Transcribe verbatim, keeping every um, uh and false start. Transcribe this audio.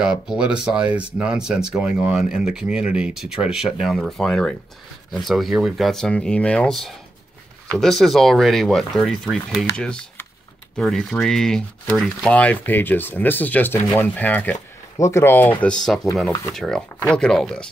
Uh, politicized nonsense going on in the community to try to shut down the refinery. And so here we've got some emails. So this is already, what, thirty-three pages? thirty-three, thirty-five pages. And this is just in one packet. Look at all this supplemental material. Look at all this.